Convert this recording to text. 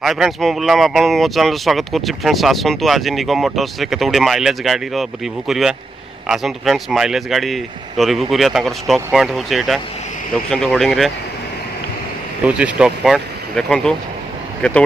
High friends, ମୁଁ ବୁଲାମ, ଆପଣଙ୍କୁ ମୋ ଚ୍ୟାନେଲରେ ସ୍ୱାଗତ କରୁଛି। ଫ୍ରେଣ୍ଡସ୍, ଆସନ୍ତୁ ଆଜି ନିଗମ ମୋଟର୍ସରେ କେତେ ଗୁଡ଼ିଏ ମାଇଲେଜ୍ ଗାଡ଼ିର ରିଭ୍ୟୁ କରିବା। ଆସନ୍ତୁ ଫ୍ରେଣ୍ଡସ୍, ମାଇଲେଜ୍ ଗାଡ଼ିର ରିଭ୍ୟୁ କରିବା। ତାଙ୍କର ଷ୍ଟକ୍ ପଏଣ୍ଟ ହେଉଛି ଏଇଟା, ଦେଖୁଛନ୍ତି ହୋର୍ଡ଼ିଂରେ ହେଉଛି ଷ୍ଟକ୍ ପଏଣ୍ଟ। ଦେଖନ୍ତୁ କେତେ।